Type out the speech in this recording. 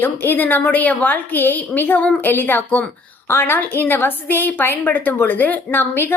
இது நம்முடைய வாழ்க்கையை மிகவும் எளிதாக்கும். ஆனால் இந்த வசதியை பயன்படுத்தும் பொழுது நாம் மிக